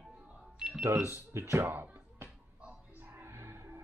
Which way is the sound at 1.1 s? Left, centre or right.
Right.